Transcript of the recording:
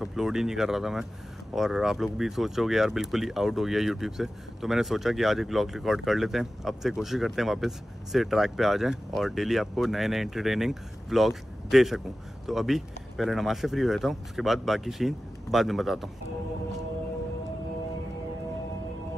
Upload ही नहीं कर रहा था मैं, और आप लोग भी सोच रहे हो कि यार बिल्कुल ही आउट हो गया यूट्यूब से। तो मैंने सोचा कि आज एक व्लॉग रिकॉर्ड कर लेते हैं। अब से कोशिश करते हैं वापस से ट्रैक पे आ जाएं और डेली आपको नए नए एंटरटेनिंग व्लॉग्स दे सकूं। तो अभी पहले नमाज से फ्री हो जाता हूँ, उसके बाद बाकी सीन बाद में बताता हूँ।